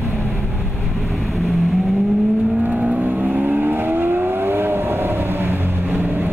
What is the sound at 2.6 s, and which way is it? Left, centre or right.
Vehicle, right.